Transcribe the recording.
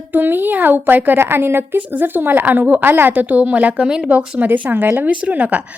तुम्हीही हा उपाय करा आणि नक्कीच जर तुम्हाला अनुभव आला तर तो मला कमेंट बॉक्समध्ये सांगायला विसरू नका.